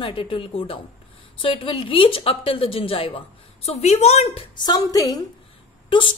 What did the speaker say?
It will go down. So it will reach up till the gingiva. So we want something to